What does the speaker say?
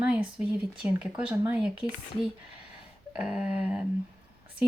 Має свої відтінки, кожен має якийсь свій.